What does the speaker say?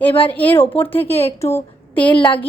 এবার এর ওপর থেকে একটু তেল লাগিয়ে।